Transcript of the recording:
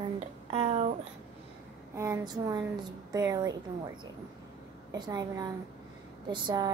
Out, and this one's barely even working. It's not even on this side.